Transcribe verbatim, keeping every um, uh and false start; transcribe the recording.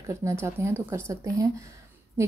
करना चाहते हैं तो कर सकते हैं।